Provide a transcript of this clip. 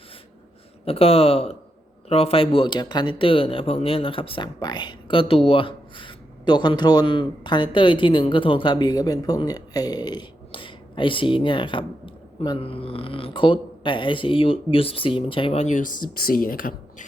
แล้วก็ รอไฟบวกจากทรานซิสเตอร์นะพวกนี้นะครับสั่งไป ก็ตัว control ทรานซิสเตอร์ที่หนึ่งก็โทนคาบีก็เป็นพวกเนี้ยไอ IC เนี่ยครับ มัน โค้ดไอ IC U14 มันใช้ว่า U14 นะครับ